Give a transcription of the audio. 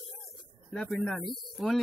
ఇలా పిండాలి. ఓన్లీ.